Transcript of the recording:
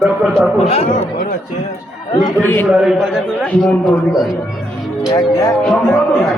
Doctor Tapas Simanta Adhikari. সম্পাদনায়।